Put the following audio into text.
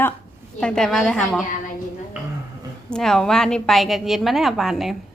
ตั้งแต่มาแต่หาหมอ ยาอะไรเย็นมาเลย แล้วว่านี่ไปก็เย็นมาแล้วบาดนี้